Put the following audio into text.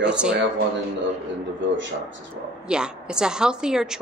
We also have one in the village shops as well. Yeah, it's a healthier choice.